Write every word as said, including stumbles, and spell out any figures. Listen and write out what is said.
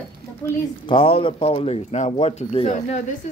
The police. Call the police. Now, what's the deal? So no, this is.